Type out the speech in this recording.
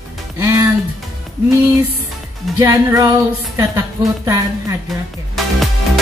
And Miss Jan Rose Katakutan Hadrake.